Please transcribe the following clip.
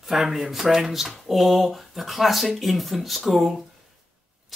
Family and friends, or the classic infant school.